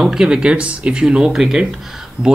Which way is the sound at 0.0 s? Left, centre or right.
Centre.